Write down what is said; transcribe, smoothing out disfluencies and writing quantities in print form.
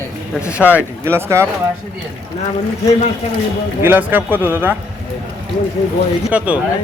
160। Glass cup? Glass cup কত দাদা? কত?